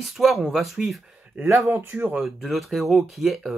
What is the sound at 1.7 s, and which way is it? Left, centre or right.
Speech, right.